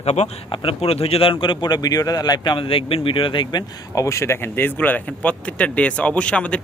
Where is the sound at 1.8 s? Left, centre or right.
Left.